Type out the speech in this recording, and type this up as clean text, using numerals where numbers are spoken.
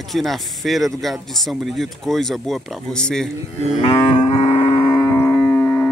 Aqui na Feira do Gado de São Benedito, coisa boa pra você.